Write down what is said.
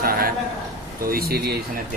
है, तो इसीलिए इसने।